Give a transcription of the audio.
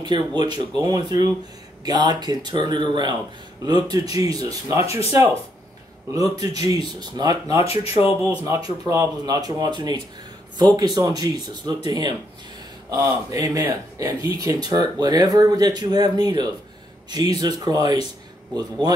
Care what you're going through, God can turn it around. Look to Jesus, not yourself. Look to Jesus, not your troubles, not your problems, not your wants and needs. Focus on Jesus. Look to Him. Amen. And He can turn whatever that you have need of. Jesus Christ, with one.